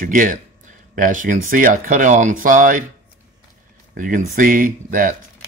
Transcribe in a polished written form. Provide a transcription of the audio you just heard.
You get. As you can see, I cut it on the side. As you can see that.